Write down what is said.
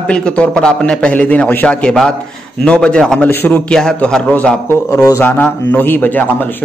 के तौर पर आपने पहले दिन इशा के बाद 9 बजे अमल शुरू किया है तो हर रोज़ आपको रोज़ाना 9 ही बजे अमल।